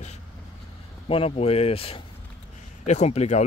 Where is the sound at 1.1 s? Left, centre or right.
Left.